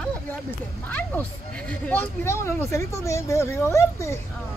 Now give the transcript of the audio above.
Mira, mis hermanos. Vos miramos los luceritos de Río Verde.